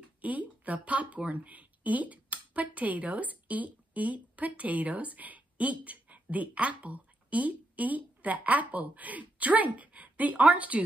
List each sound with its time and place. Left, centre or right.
0.2 s a woman's voice: right